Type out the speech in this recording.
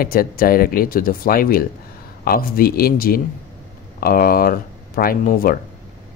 Connected directly to the flywheel of the engine or prime mover.